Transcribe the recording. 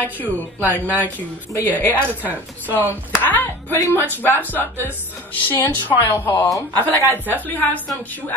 Cute, like mad cute. But yeah, 8 out of 10. So that pretty much wraps up this Shein try on haul. I feel like I definitely have some cute